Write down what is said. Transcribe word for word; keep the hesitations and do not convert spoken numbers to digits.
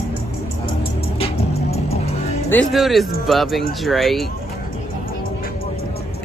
This dude is bubbing Drake.